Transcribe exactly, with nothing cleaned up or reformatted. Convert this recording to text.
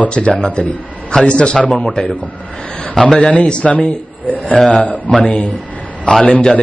হচ্ছে জান্নাতেরই। হাদিসটার সারমর্মটা এরকম। আমরা জানি ইসলামী মানে আলেম যাদের।